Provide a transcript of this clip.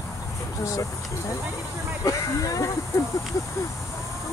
That was the second. Yeah.